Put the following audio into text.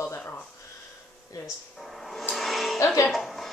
That wrong. Anyways. Okay.